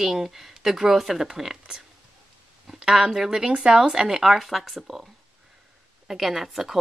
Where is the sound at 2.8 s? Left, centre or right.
Right.